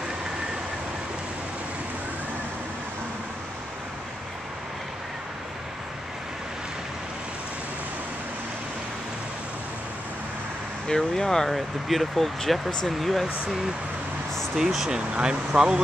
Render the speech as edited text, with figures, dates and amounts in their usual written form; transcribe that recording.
Here we are at the beautiful Jefferson USC station. I'm probably